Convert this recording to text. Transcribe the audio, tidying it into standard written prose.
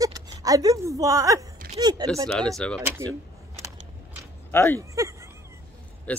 Elle veut vous voir. Laisse-la, laisse-la, elle va partir. Aïe.